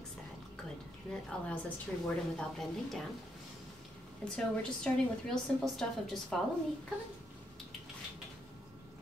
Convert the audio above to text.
That good. And it allows us to reward him without bending down. And so we're just starting with real simple stuff of just follow me. Come on.